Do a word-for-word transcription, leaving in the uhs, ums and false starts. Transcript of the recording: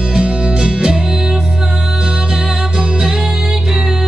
And if I never make it.